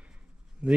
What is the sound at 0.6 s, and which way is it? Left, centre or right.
Speech, right.